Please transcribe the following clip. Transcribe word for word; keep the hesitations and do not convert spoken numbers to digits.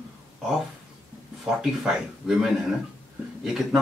Of forty five women है ना, ये कितना?